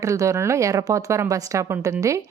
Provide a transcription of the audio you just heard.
దూరంలో Yerrapothavaram bus stop ఉంటుంది.